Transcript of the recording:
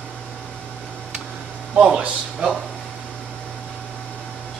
Marvellous. Well,